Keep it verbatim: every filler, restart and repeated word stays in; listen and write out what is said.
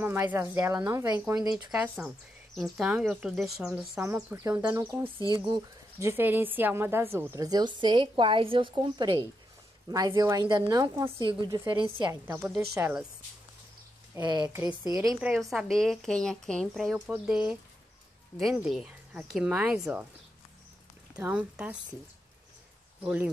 Mas as dela não vem com identificação. Então, eu tô deixando só uma porque eu ainda não consigo diferenciar uma das outras. Eu sei quais eu comprei, mas eu ainda não consigo diferenciar. Então, vou deixar elas é, crescerem pra eu saber quem é quem, pra eu poder vender. Aqui mais, ó. Então, tá assim. Vou limpar.